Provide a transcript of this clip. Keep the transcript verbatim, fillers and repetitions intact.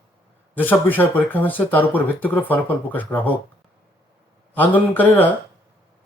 যেসব বিষয়ে পরীক্ষা হয়েছে তার উপর ভিত্তি করে ফলাফল প্রকাশ করা হোক। আন্দোলনকারীরা।